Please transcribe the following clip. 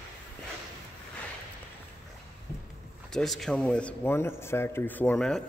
It does come with one factory floor mat.